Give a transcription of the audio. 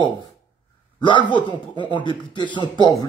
Lè w al vote yon depite, se yon pòv.